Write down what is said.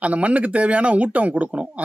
அந்த மண்ணுக்கு தேவையான ஊட்டம் கொடுக்கணும்.